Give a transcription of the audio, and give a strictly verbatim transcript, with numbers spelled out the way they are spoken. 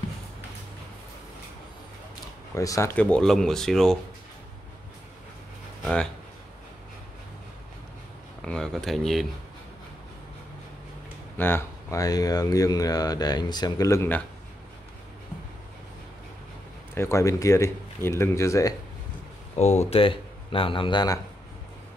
Quay sát cái bộ lông của Siro. Đây, mọi người có thể nhìn. Nào, quay nghiêng để anh xem cái lưng nào. Thế quay bên kia đi, nhìn lưng cho dễ. Ok, nào nằm ra nào.